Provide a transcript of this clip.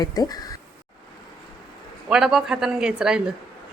ते. वडापाव खाताना घ्यायचं राहिलं.